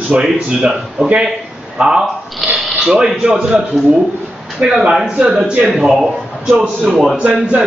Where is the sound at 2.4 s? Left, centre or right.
Centre.